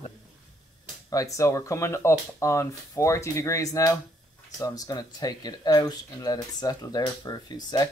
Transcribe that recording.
Right, so we're coming up on 40 degrees now. So I'm just going to take it out and let it settle there for a few seconds.